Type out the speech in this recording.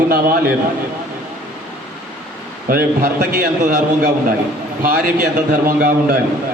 ఉన్నామా లేదా? మరి భర్తకి ఎంత ధర్మంగా ఉండాలి, భార్యకి ఎంత ధర్మంగా ఉండాలి?